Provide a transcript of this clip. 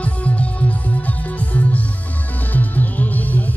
(no speech)